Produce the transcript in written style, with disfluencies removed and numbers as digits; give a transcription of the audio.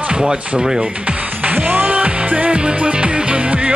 Quite surreal. What a day it will be when we